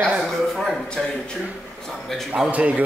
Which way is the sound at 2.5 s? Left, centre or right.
Right.